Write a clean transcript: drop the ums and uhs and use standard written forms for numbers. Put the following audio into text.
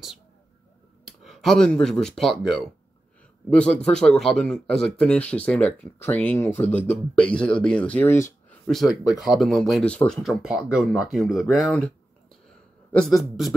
Haben versus Pakgo. It was like the first fight where Haben has like finished his sandbag training for like the basic at the beginning of the series. We see like Haben land his first punch on Pakgo, knocking him to the ground. That's